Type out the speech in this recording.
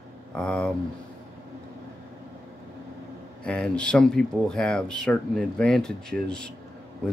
And some people have certain advantages when